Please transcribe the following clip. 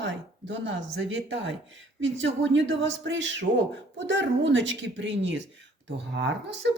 До нас завітай. Він сьогодні до вас прийшов, подаруночки приніс. Хто гарно себе